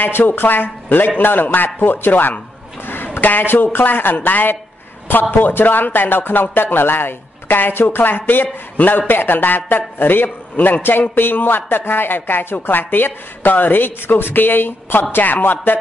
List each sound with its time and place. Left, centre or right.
0.3 s a man's voice: left